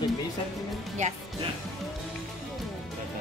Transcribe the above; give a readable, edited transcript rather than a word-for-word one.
Me sentiment? Yes. Yeah.